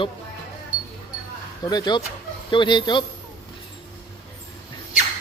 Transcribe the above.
จบด้วยจบจบอีกทีจบ